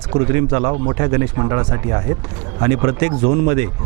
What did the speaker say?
कृत्रिम तलाव मोठ्या गणेश मंडळासाठी आहेत आणि प्रत्येक झोनमध्ये.